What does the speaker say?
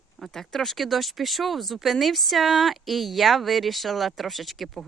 Отак, трошки дощ пішов, зупинився, і я вирішила трошечки погуляти.